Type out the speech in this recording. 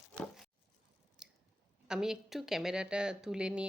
আমি একটু ক্যামেরাটা তুলে নিয়ে।